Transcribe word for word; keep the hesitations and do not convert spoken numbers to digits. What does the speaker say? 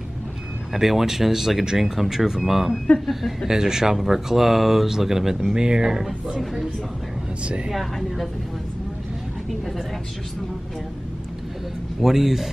Abby, I want you to know this is like a dream come true for Mom. You guys are shopping for clothes, looking them in the mirror. Super cute. Let's see. Yeah, I know. Does it come in smaller size? I think that's extra small. Yeah. What do you